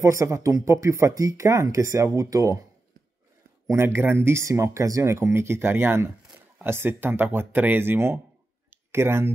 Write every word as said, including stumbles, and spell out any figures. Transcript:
Forse ha fatto un po' più fatica, anche se ha avuto una grandissima occasione con Mkhitaryan al settantaquattresimo. Grandissima.